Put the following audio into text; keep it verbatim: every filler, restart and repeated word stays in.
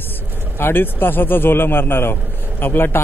अडीच तासाचा झोला मारणार आहोत आपला.